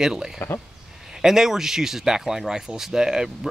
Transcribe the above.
Italy. And they were just used as backline rifles. The